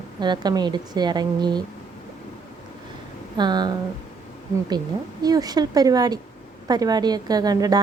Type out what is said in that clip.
അതൊക്കെ മേടിച്ച് ഇറങ്ങി. പിന്നെ യൂഷ്വൽ പരിപാടിയൊക്കെ കണ്ട്.